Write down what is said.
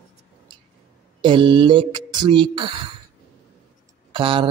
Electric current.